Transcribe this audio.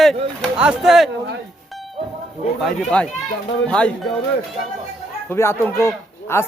আস্তে ভাই রে ভাই, ভাই খুবই আতঙ্ক।